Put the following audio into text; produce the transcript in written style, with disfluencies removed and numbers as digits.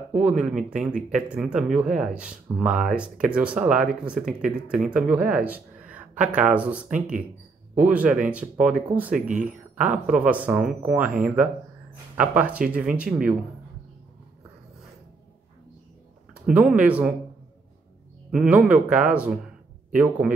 O Unlimited é 30 mil reais, mas, quer dizer, o salário que você tem que ter de 30 mil reais. Há casos em que o gerente pode conseguir a aprovação com a renda a partir de 20 mil. No meu caso, eu